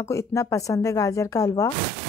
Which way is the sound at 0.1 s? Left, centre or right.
Left.